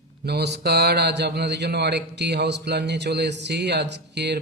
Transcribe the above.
নমস্কার, আজ আপনাদের জন্য আরেকটি হাউস প্ল্যান নিয়ে চলে এসেছি। আজকের